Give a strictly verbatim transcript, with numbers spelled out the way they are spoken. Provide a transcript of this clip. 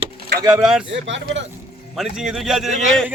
Okay friends, மனுஷங்க தூக்கியாச்சு.